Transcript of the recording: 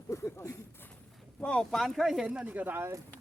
ว้าวปานเคยเห็นอันนี้ก็ได้